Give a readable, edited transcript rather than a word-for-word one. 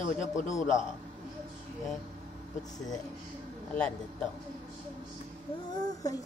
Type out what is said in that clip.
我就不录了。哎，不吃哎，他懒得动。